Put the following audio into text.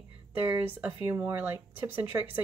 There's a few more like tips and tricks that